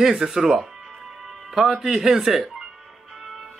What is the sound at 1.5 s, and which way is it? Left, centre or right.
Speech, centre.